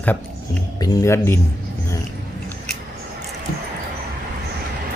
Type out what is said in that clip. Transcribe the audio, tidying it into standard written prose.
ครับ เป็นเนื้อดินนะ